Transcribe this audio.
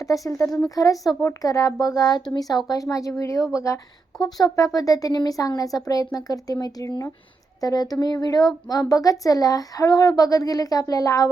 असेल तर तुम्ही खरंच सपोर्ट करा, बघा तुम्ही सावकाश माझे व्हिडिओ बघा. खूप सोप्या पद्धतीने मी सांगण्याचा प्रयत्न करते मैत्रिणींनो. तर तुम्ही व्हिडिओ बघत चला, हळूहळू बघत गेले की आपल्याला आवड.